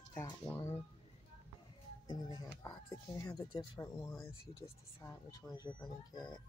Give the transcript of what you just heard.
That one. And then they have Oxyclean, they have the different ones. You just decide which ones you're going to get.